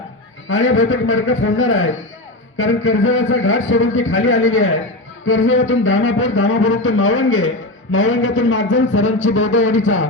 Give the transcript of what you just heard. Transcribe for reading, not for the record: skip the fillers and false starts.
आणि बहुतेक मडकं फोडणार आहे, कारण कर्जवाचा घाट सोडून ती खाली आलेली आहे. कर्जवातून धामापूर, धामापूरातून मावळंगे, मावळंग्यातून मागजन सरांची बौद्धवाडीचा.